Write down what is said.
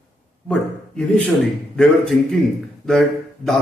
But initially they were thinking that